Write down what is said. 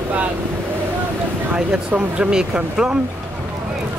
I get some Jamaican plum.